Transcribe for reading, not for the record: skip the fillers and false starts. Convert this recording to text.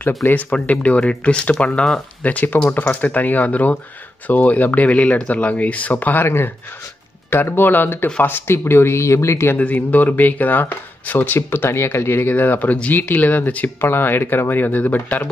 Place பண்ணிட்டு இப்படி ஒரு ட்விஸ்ட் பண்ணால் இந்த சிப்பை மட்டும் ஃபஸ்ட்டு தனியாக வந்துடும். ஸோ இதை அப்படியே வெளியில் எடுத்துடலாங்க. ஸோ பாருங்கள், டர்போவில் வந்துட்டு ஃபஸ்ட்டு இப்படி ஒரு எபிலிட்டி வந்தது இந்த ஒரு பேக்கு தான். ஸோ சிப்பு தனியாக கழட்டி எடுக்கிறது. அப்புறம் ஜிடியில் தான் இந்த சிப்பெல்லாம் எடுக்கிற மாதிரி வந்தது. But turbo.